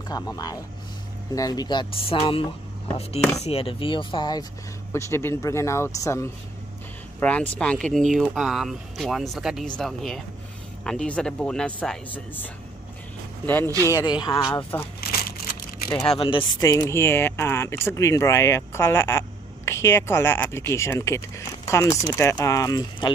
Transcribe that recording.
Chamomile. And then we got some of these here, the VO5, which they've been bringing out some brand spanking new ones. Look at these down here. And these are the bonus sizes. Then here they have on this thing here, it's a Greenbrier color hair color application kit. Comes with a